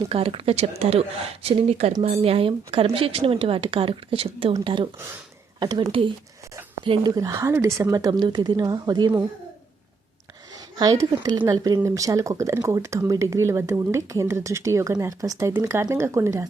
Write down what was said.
కారకుడిగా చెప్తారు. శనిని కర్మ, న్యాయం, కర్మశిక్షణ వంటి వాటి కారకుడిగా చెప్తూ ఉంటారు. అటువంటి రెండు గ్రహాలు డిసెంబర్ 9వ తేదీన ఉదయము 5:42 ఒకదానికొకటి 90 డిగ్రీల వద్ద ఉండి కేంద్ర దృష్టి యోగాన్ని ఏర్పరుస్తాయి. దీని కారణంగా కొన్ని